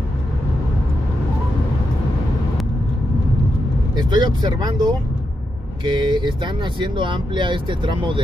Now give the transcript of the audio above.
Estoy observando que están haciendo amplia este tramo